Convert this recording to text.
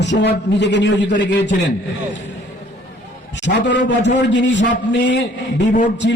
সময় নিজেকে নিয়োজিত রেখেছিলেন। 17 বছর যিনি স্বপ্নে বিভোর ছিলেন।